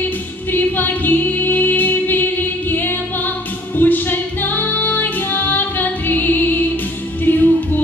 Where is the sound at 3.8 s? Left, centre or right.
Left.